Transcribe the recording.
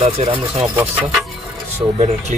चाहिँ राम्रोसँग बस्छ। So better clean.